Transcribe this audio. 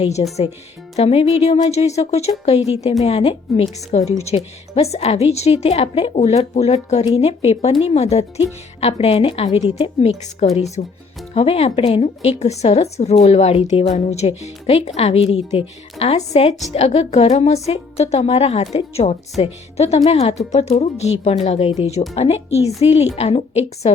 થઈ જશે. તમે વિડીયોમાં જોઈ શકો છો કઈ રીતે મેં આને મિક્સ કર્યું છે. બસ આવી જ રીતે આપણે ઉલટ પુલટ કરીને પેપરની મદદથી આપણે એને આવી રીતે મિક્સ કરીશું. હવે આપણે એનું એક સરસ રોલ વાળી દેવાનું છે, કંઈક આવી રીતે. આ સહેજ અગર ગરમ હશે તો તમારા હાથે ચોંટશે, તો તમે હાથ ઉપર થોડું ઘી પણ લગાવી દેજો અને ઇઝીલી આનું એક સરસ.